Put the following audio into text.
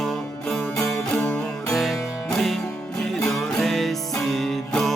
Do, do, do, re, mi, mi, do, re, si, do.